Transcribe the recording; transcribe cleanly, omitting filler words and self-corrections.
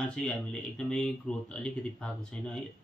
चाहिँ हामीले एकदमै ग्रोथ अलिकति पाएको छैन है।